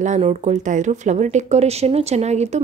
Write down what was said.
ನೋಡ್ಕೊಳ್ತಾ ಇದ್ರು. Flower decoration ಚೆನ್ನಾಗಿತ್ತು.